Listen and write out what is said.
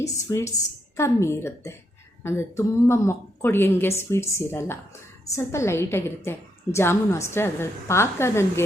Sweets ಕಮ್ಮಿ ಇರುತ್ತೆ, ಅಂದರೆ ತುಂಬ ಮೊಕ್ಕೊಡಿಯಂಗೆ ಸ್ವೀಟ್ಸ್ ಇರಲ್ಲ, ಸ್ವಲ್ಪ ಲೈಟಾಗಿರುತ್ತೆ. ಜಾಮೂನು ಅಷ್ಟೇ, ಅದರಲ್ಲಿ ಪಾಕ ನನಗೆ.